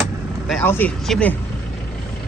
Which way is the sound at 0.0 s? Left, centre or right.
Centre.